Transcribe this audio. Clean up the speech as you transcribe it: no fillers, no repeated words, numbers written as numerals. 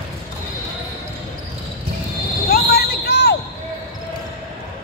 Go, Miley, go!